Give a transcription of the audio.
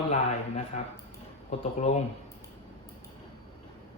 ไลน์นะครับ กดตกลง